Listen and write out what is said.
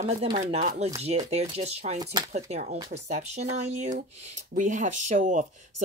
Some of them are not legit. They're just trying to put their own perception on you. We have show off. So